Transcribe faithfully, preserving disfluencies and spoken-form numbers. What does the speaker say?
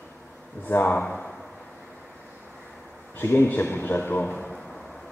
Za przyjęcie budżetu.